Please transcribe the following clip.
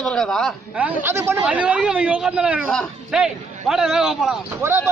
அது பண்ணு. அது வரைக்கும் நம்ம இங்க உட்கார்ந்தானே இருக்கணும். டேய் வாடா, வேகமா போலாம். ஒரே.